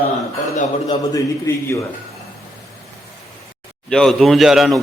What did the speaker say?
પડદા બડદા બધું નીકળી ગયું હે. જો ધુંજારાનું.